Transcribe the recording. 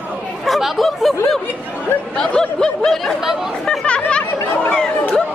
Bubbles? Bubbles? Putting bubbles.